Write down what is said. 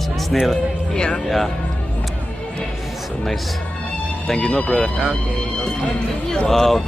Snail. Yeah. Yeah. So nice. Thank you, no, brother. Okay, okay. Wow.